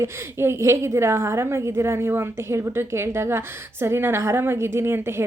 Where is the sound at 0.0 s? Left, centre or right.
Right.